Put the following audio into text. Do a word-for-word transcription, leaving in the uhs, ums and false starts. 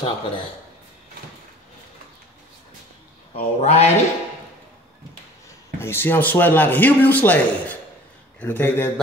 Top of that. Alrighty. You see I'm sweating like a Hebrew slave. Let me take that back.